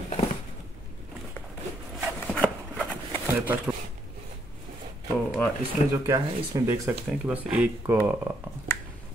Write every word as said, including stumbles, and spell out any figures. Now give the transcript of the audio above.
मेरे पास तो इसमें जो क्या है, इसमें देख सकते हैं कि बस एक।